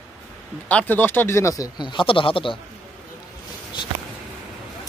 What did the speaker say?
8 থেকে 10টা ডিজাইন আছে। হ্যাঁ, হাতাটা।